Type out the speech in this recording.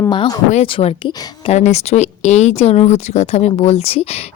মা হয়েছো আর কি, তারা নিশ্চয়ই এই যে অনুভূতির কথা আমি বলছি।